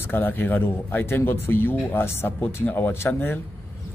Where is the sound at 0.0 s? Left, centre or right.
Left.